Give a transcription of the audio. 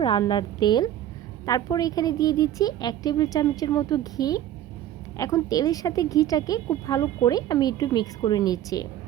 রান্নার তেল। তারপর এখানে দিয়ে দিচ্ছি 1 টেবিল চামচের মতো ঘি। এখন তেলের সাথে ঘিটাকে খুব ভালো করে আমি একটু মিক্স করে নিচ্ছি।